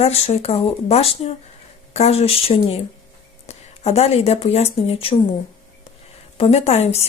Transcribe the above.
Перша, яка башня, каже, що ні. А далі йде пояснення, чому. Пам'ятаємо всі.